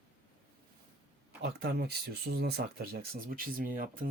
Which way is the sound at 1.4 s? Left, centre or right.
Right.